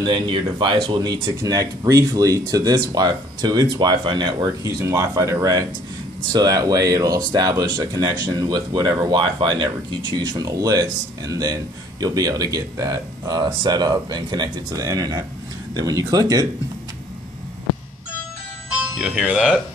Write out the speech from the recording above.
And then your device will need to connect briefly to its Wi-Fi network using Wi-Fi Direct, so that way it'll establish a connection with whatever Wi-Fi network you choose from the list, and then you'll be able to get that set up and connected to the internet. Then when you click it, you'll hear that.